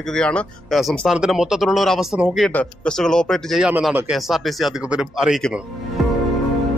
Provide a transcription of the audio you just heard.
സംസ്ഥാനത്തിന്റെ മൊത്തത്തിലുള്ള ഒരു അവസ്ഥ നോക്കിയിട്ട് ബസ്സുകൾ ഓപ്പറേറ്റ് ചെയ്യാമെന്നാണ് KSRTC അധികൃതരും അറിയിക്കുന്നത്.